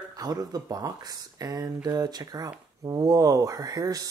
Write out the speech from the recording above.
Out of the box and check her out. Whoa, her hair's